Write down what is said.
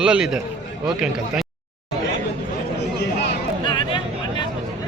ಅಲ್ಲಲ್ಲಿದೆ. Okay uncle, thank.